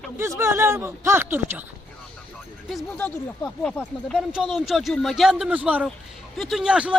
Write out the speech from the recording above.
Biz böyle park duracak. Biz burada duruyoruz bak bu apartmanda. Benim çoluğum çocuğum var, kendimiz varız. Bütün yaşlılar.